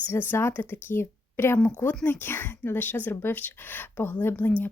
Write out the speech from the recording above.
Зв'язати такі прямокутники, лише зробивши поглиблення.